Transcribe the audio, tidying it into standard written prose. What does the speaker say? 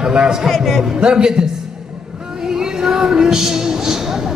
The last couple. Let him get this.